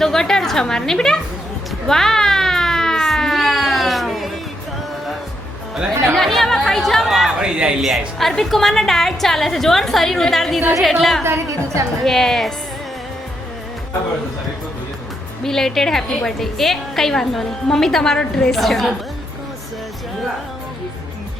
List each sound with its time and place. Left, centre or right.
0.0 s a woman's voice: centre
1.9 s a sound: centre
6.1 s music: centre
7.3 s music: centre
7.8 s a woman's voice: centre
11.2 s a woman's voice: right
12.0 s a woman's voice: centre
15.4 s a woman's voice: centre